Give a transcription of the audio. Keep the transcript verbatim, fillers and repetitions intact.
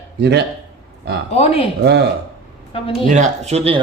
นี่แหละอ่า โอ้นี่ เออ ครับวันนี้ นี่แหละชุดนี้.